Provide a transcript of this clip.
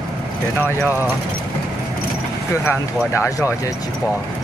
Để nó do cứ hàng thua đã rồi chứ chỉ bỏ.